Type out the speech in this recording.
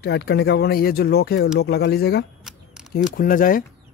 Tight करने के बाद ये जो लॉक है वो लॉक लगा लीजिएगा क्योंकि खुल ना जाए।